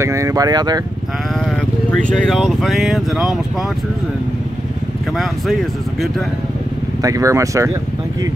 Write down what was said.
Thinking anybody out there? I appreciate all the fans and all my sponsors, and come out and see us. It's a good time. Thank you very much, sir. Yep, thank you.